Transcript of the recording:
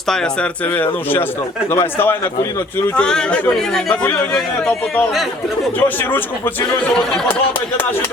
Тає серце, ну, чесно. Давай, вставай на коліно, цілуй тьощу. На коліно, ні, ні, то потом. Тьощі ручку поцілуй, золоті, похлопайте наші.